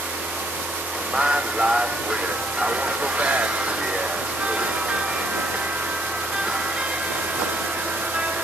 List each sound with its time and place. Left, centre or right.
1.1 s speech: centre
3.2 s speech: centre